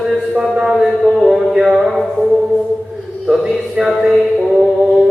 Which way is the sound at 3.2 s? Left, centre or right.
Centre.